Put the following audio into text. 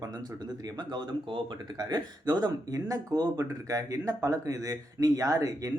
பண்ணுன்னு சொல்லிட்டு வந்து தெரியாம கௌதம் கோவப்பட்டுட்டு இருக்காரு. கௌதம் என்ன கோவப்பட்டு இருக்க? என்ன பழக்கம் இது? நீ யாரு?